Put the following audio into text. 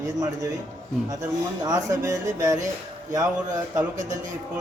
ಇದು ಮಾಡಿದ್ದೀವಿ. ಅದರ ಮುಂದೆ ಆ ಸಭೆಯಲ್ಲಿ ಬೇರೆ ಯಾವ ತಾಲೂಕದಲ್ಲಿ.